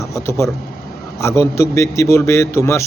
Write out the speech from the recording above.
অতঃপর আগন্তুক ব্যক্তি বলবে, তোমার।